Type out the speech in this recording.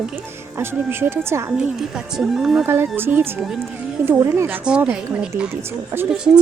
আসলে বিষয়টা হচ্ছে আমি অন্য অন্য কালার চেয়েছিলাম, কিন্তু ওরা না সব এক কালার দিয়ে দিয়েছিল। আসলে ফুল।